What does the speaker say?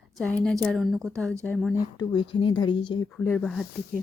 চাই না যে আর অন্য কোথাও যাই, মনে একটু এখানেই দাঁড়িয়ে যাই ফুলের বাহার দেখে।